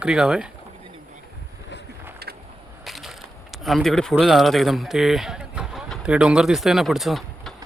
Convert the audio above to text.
गाव आहे. आम्ही तिकडे पुढे जाणार आहोत एकदम. ते ते डोंगर दिसतंय ना पुढचं.